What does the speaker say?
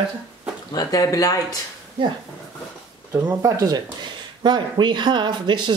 Let there be light. Yeah. Doesn't look bad, does it? Right, we have, this is